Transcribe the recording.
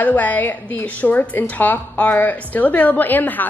By the way, the shorts and top are still available, and the hat.